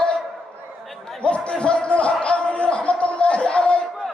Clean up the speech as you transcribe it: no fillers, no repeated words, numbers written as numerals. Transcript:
মুফতি ফজলুল হক আমিনী রহমতুল্লাহি আলাইহি।